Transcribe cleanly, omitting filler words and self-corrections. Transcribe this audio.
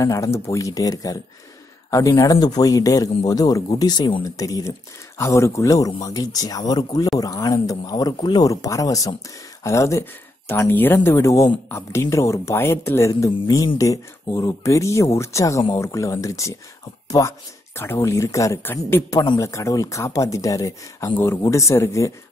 நடந்து போய்கிட்டே இருக்காரு. அப்படி நடந்து போய்கிட்டே இருக்கும்போது ஒரு குடிசை ஒன்று தெரியுது. அவருக்குள்ள ஒரு மகிழ்ச்சி, அவருக்குள்ள ஒரு ஆனந்தம், அவருக்குள்ள ஒரு பரவசம். அதாவது தான் இறந்து விடுவோம் அப்படின்ற ஒரு பயத்துல இருந்து மீண்டு ஒரு பெரிய உற்சாகம் அவருக்குள்ள வந்துருச்சு. அப்பா, கடவுள் இருக்காரு, கண்டிப்பா நம்மளை கடவுள் காப்பாத்திட்டாரு, அங்க ஒரு குடிசை இருக்கு,